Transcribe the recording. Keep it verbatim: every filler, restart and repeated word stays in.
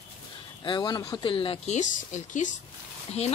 آه وأنا بحط الكيس الكيس هنا.